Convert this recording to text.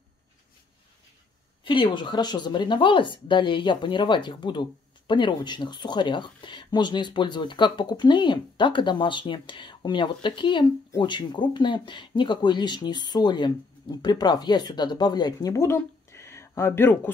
Филе уже хорошо замариновалось. Далее я панировать их буду в панировочных сухарях. Можно использовать как покупные, так и домашние. У меня вот такие, очень крупные. Никакой лишней соли, приправ я сюда добавлять не буду. Беру